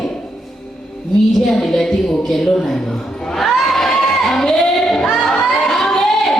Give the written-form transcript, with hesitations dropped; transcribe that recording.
မီးထဲကနေလည်း သင့်ကို ကယ်လွှတ်နိုင်တယ်။ အာမင်။ အာမင်။